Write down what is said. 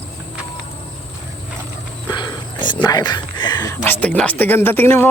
Snipe. Astig na astig ang dating ni.